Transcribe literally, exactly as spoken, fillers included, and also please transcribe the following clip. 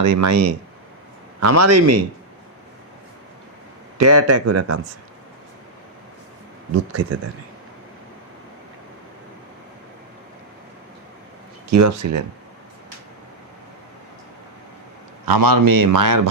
এই মায়ে, আমার এই মেয়ে ট্যা ট্যা করে কানছে, দুধ খেতে দেয় নাই। কি ভাবছিলেন আমার মেয়ে মায়ের?